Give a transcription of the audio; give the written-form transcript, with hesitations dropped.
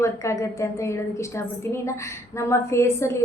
Work ಆಗುತ್ತೆ ಅಂತ ಹೇಳೋದಕ್ಕೆ ಇಷ್ಟಪಡ್ತೀನಿ. ಇನ್ನು ನಮ್ಮ ಫೇಸಲ್ಲಿ.